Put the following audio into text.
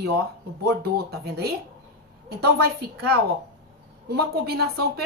Ó, o bordô, tá vendo aí? Então vai ficar, ó, uma combinação